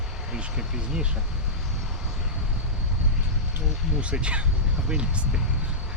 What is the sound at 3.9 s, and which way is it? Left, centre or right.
Speech, right.